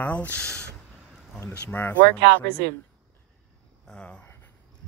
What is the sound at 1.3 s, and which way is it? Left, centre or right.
Speech, left.